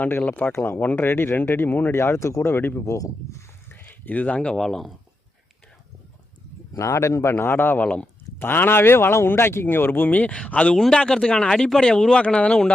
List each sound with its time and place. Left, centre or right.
0.2 s speech: left
0.5 s speech: left
0.8 s speech: left
1.0 s speech: left
2.5 s speech: left
2.8 s speech: left
3.7 s a sound: left; by 4.6 s centre
4.6 s speech: centre
6.7 s speech: left
7.9 s speech: left
8.4 s speech: left; by 12.7 s centre